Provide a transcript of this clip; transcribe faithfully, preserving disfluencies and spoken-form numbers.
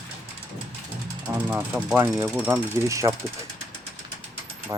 Ondan sonra banyoya buradan bir giriş yaptık.